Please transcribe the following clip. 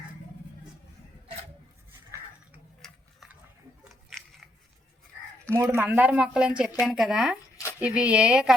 3 మందార మొక్కలు అని చెప్పాను కదా, ఇవి ఏ ఏ